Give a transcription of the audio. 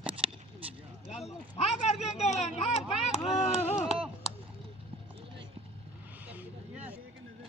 भाग अर्जुन दौड़न, भाग भाग।